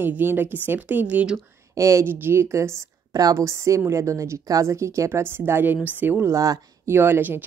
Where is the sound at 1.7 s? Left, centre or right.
Right.